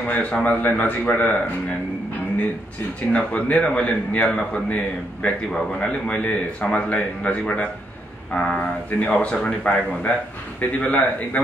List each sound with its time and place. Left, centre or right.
0.0 s a man's voice: left
3.1 s a man's voice: left